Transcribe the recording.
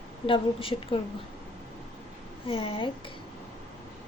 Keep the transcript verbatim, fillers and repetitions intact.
Double crochet করব। এক।